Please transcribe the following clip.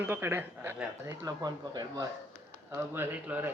પકડે એટલો ફોન પકડ, બસ હવે બસ એટલો રે.